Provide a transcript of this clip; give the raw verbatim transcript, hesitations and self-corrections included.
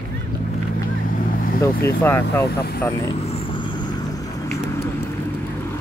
ดูฟีฟ่าเข้าครับตอนนี้